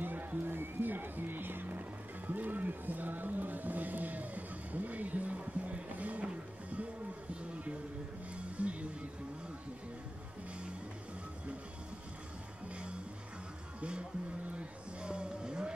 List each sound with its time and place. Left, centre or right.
0.0 s music: right
8.4 s music: right
13.7 s music: centre